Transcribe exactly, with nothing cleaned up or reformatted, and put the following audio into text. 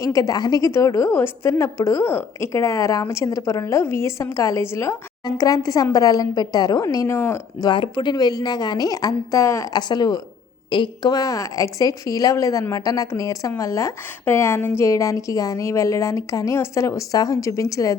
ఇంకా దానికి తోడు వస్తున్నప్పుడు ఇక్కడ రామచంద్రపురంలో విఎస్ఎం కాలేజీలో సంక్రాంతి సంబరాలను పెట్టారు. నేను ద్వారపూడిని వెళ్ళినా కానీ అంత అసలు ఎక్కువ ఎక్సైట్ ఫీల్ అవ్వలేదన్నమాట. నాకు నీరసం వల్ల ప్రయాణం చేయడానికి కానీ వెళ్ళడానికి కానీ అసలు ఉత్సాహం చూపించలేదు.